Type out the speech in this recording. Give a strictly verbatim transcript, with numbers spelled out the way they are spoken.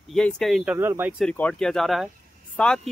ये इसका internal mic से रिकॉर्ड किया जा रहा है। साथ ही।